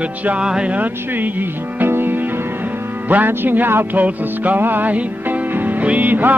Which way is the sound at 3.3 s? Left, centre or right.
Right.